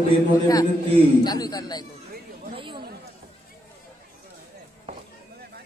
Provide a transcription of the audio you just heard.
બહેનોને વિનંતી. ચાલુ કરી નાખ્યું.